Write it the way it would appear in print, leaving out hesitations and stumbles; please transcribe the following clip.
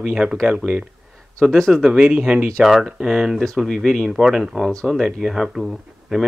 We have to calculate. So this is the very handy chart, and this will be very important also that you have to remember.